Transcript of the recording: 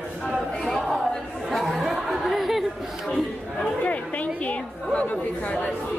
Great, thank you.